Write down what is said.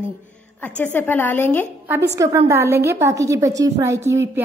अच्छे से फैला लेंगे। अब इसके ऊपर हम डाल लेंगे बाकी की बची फ्राई की हुई प्याज।